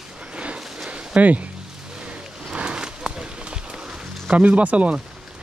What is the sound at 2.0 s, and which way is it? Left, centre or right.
Run, right.